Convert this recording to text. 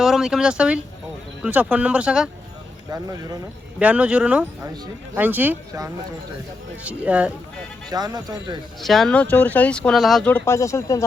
व्यवहारामध्ये कमी जास्त होईल. हो. तुमचा फोन नंबर सांगा. 9209. 9209. 80. 80. 9644. 9644. 9644. कोणाला हा जोड पाहिजे असेल त्यांचा.